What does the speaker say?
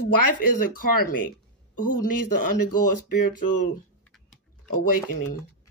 Wife is a karmic who needs to undergo a spiritual awakening.